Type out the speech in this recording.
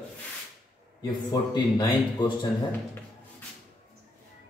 ये 49th question है।